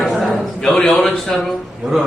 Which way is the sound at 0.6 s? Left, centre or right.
Centre.